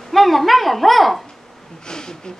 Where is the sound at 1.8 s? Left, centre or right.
Left.